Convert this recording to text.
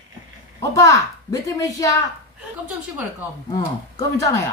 오빠, 몇 대 몇이야? 껌 좀 씹어라, 껌. 어, 껌 있잖아요.